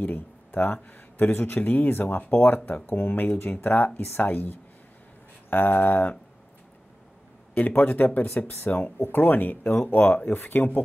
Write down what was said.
Tá? Então eles utilizam a porta como um meio de entrar e sair. Ele pode ter a percepção. O clone, eu fiquei um pouco.